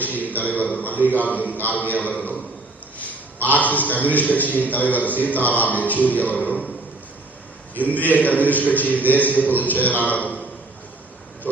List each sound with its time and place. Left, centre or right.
0.0 s a man's voice: left
7.8 s a man's voice: left